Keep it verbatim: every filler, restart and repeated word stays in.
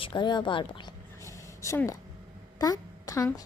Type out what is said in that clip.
Çıkarıyor barbar. Şimdi ben tank.